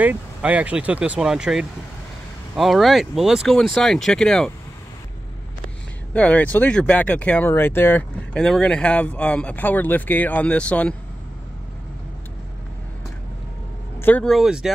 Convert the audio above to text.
I actually took this one on trade. All right, well, let's go inside and check it out. All right, so there's your backup camera right there. And then we're gonna have a powered liftgate on this one. Third row is down.